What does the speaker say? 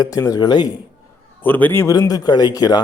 இனத்தினர்களை ஒரு பெரிய விருந்துக்கு அழைக்கிறான்.